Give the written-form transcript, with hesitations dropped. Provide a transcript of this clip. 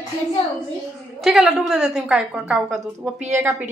ठीक है, लड्डू को दे देती हूँ काऊ का दूध, वो पिएगा।